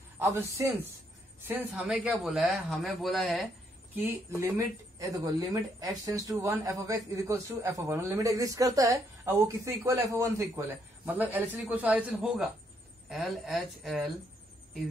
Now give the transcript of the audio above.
अब सिंस हमें क्या बोला है, हमें बोला है कि लिमिट, देखो limit x tends to 1 f of x is equals to f of 1, limit exist करता है और वो किससे equal है, F of 1 से इक्वल है, मतलब LHL equal to RHL होगा, LHL।